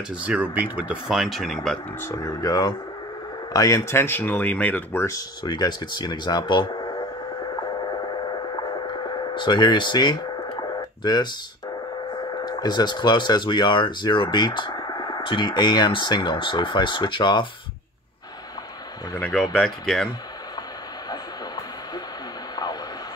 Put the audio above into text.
To zero beat with the fine-tuning button. So here we go. I intentionally made it worse so you guys could see an example. So here you see, this is as close as we are zero beat to the AM signal. So if I switch off, we're gonna go back again.